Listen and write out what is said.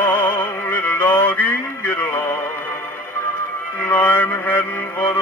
Little doggy, get along. I'm heading for the